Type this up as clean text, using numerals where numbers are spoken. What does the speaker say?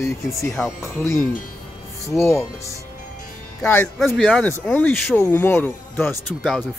You can see how clean, flawless. Guys, let's be honest, only Showroomauto does 2000.